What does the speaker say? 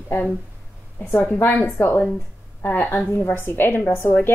Historic Environment Scotland and the University of Edinburgh. So again,